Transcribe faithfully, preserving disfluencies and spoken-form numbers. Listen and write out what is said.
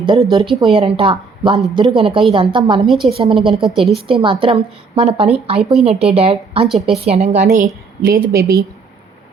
ఇద్దరు దొరికిపోయారంట. వాళ్ళిద్దరూ గనక ఇదంతా మనమే చేశామని గనక తెలిస్తే మాత్రం మన పని అయిపోయినట్టే డాడ్ అని చెప్పేసి అనగానే, లేదు బేబీ.